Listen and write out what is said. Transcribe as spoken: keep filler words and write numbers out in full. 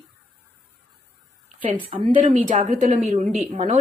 Friends, అందరూ మీ జాగ్రత్తలో మీరు ఉండి మనో.